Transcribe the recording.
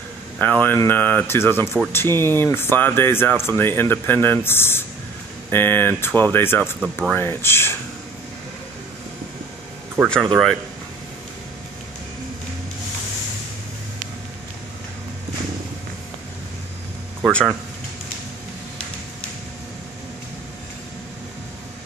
Alan, 2014, 5 days out from the Independence and 12 days out from the branch. Quarter turn to the right. Quarter turn.